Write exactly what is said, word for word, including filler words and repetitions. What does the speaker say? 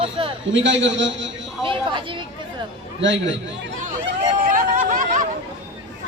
तुम्ही काय करता? मी भाजी विकते सर. या इकडे.